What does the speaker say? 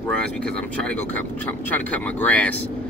Runs because I'm trying to cut my grass.